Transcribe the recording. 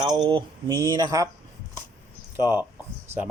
เรามีนะครับ ก็สามารถ